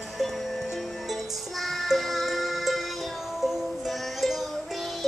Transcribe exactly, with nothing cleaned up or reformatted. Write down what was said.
Birds fly over the rainbow.